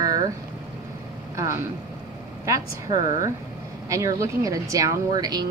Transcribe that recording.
That's her, and you're looking at a downward angle.